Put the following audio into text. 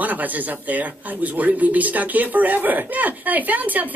One of us is up there. I was worried we'd be stuck here forever. Yeah, I found something.